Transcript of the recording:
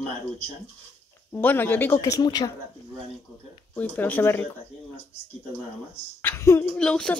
Maruchan. Bueno, yo digo que es mucha. Rapid Ramen Cooker. Uy, pero se ve rico. Tajín, unas pizquitas nada más. Lo usa.